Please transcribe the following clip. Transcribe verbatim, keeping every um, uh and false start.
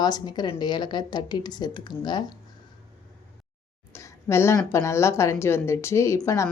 வாசனைக்கு ரெண்டு ஏலக்காய் தட்டிட்டு சேர்த்துக்குங்க. வெல்லம் இப்போ நல்லா கரைஞ்சி வந்துடுச்சு. இப்போ நம்ம.